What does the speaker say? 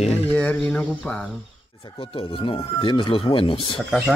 Ayer vino ocupado. Sacó todos, ¿no? Tienes los buenos.